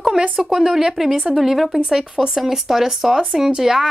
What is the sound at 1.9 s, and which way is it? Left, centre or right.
A woman's voice, right.